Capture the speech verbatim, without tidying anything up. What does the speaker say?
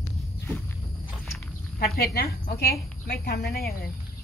ผัดเผ็ดนะ โอเค ไม่ทำแล้วนะอย่างอื่น